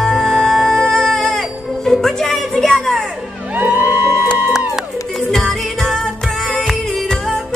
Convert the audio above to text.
Put your hands together. There's not enough rain in a